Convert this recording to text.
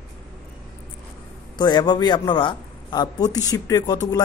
তো এভাবেই আপনারা প্রতি শিফটে কতগুলা